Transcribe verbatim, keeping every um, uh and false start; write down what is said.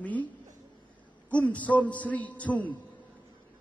Mi kum sawm sarih chung.